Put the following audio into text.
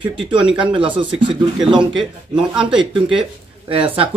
52 aningkan pen laso Sixth Schedule kelong ke non anta itum ke sakuri.